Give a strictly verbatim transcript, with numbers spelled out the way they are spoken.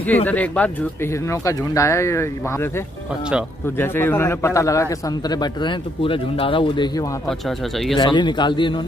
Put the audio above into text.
इधर एक बार हिरनों का झुंड आया वहाँ थे। अच्छा, तो जैसे ही उन्होंने पता लगा कि संतरे बट रहे हैं तो पूरा झुंड आ रहा, वो देखिए वहाँ। अच्छा अच्छा अच्छा, ये रैली निकाल दी इन्होंने।